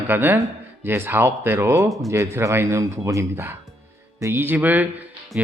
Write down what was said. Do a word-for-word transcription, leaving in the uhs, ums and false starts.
분양가는 이제 사억대로 이제 들어가 있는 부분입니다. 이 집을